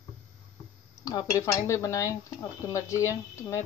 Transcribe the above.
आप रिफाइंड में बनाएं, आपकी मर्ज़ी है। तो मैं